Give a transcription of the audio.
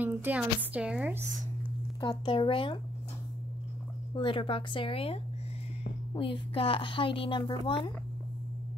Downstairs, got the ramp, litter box area. We've got Heidi number 1.